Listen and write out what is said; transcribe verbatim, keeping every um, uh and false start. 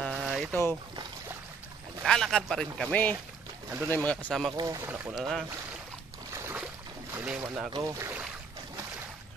Uh, ito, naglalakad pa rin kami. Andun na yung mga kasama ko. Nauna na. Iniwan na ako.